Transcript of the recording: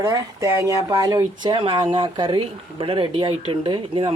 ഇവിടെ തേങ്ങാപ്പാലൊഴിച്ച മാങ്ങാക്കറി ഇവിടെ റെഡി ആയിട്ടുണ്ട്. ഇനി.